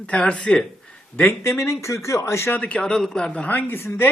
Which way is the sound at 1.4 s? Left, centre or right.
Left.